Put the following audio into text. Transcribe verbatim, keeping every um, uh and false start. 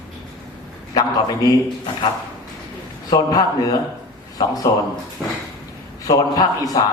ดังต่อไปนี้นะครับ โซนภาคเหนือสองโซน โซนภาคอีสาน